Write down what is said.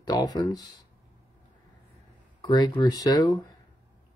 Dolphins. Greg Rousseau.